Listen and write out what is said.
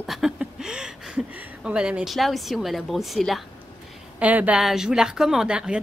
On va la mettre là aussi, on va la brosser là. Je vous la recommande. Hein. Regardez.